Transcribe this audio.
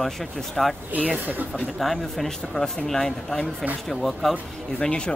Roshit to start ASAP. From the time you finish the crossing line, the time you finish your workout is when you should